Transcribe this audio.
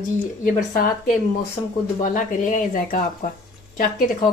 जी ये बरसात के मौसम को दुबाला करेगा ये जायका आपका। चख के दिखाओ।